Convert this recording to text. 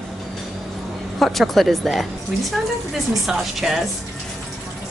Hot chocolate is there. We just found out that there's massage chairs.